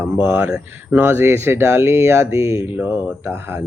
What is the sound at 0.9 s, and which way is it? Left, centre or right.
Speech, right.